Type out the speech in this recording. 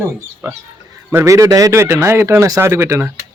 మరి video direct పెట్టానా, ఎట్లా షార్ట్కి పెట్టానా?